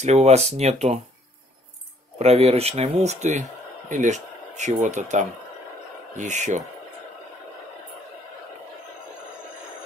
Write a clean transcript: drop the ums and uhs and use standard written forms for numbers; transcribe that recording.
Если у вас нету проверочной муфты или чего-то там еще.